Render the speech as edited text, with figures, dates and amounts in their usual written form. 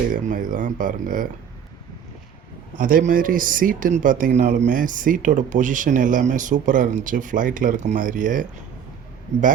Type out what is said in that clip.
இதே மாதிரி தான் பாருங்கள். அதே மாதிரி சீட்டுன்னு பார்த்தீங்கனாலுமே சீட்டோட பொசிஷன் எல்லாமே சூப்பராக இருந்துச்சு, ஃப்ளைட்டில் இருக்க மாதிரியே. பேக்.